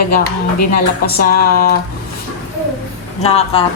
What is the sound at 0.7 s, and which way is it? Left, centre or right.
Speech, left.